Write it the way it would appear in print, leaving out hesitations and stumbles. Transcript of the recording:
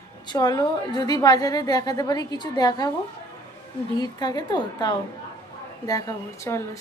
চলো যদি বাজারে দেখাতে পারি কিছু দেখাবো, ভিড় থাকে তো তাও দেখাবো, চলো।